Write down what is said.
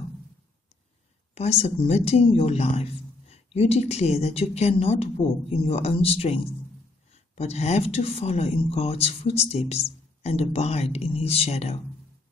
By submitting your life, you declare that you cannot walk in your own strength, but have to follow in God's footsteps and abide in His shadow.